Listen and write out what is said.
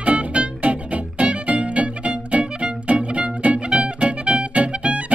(no speech)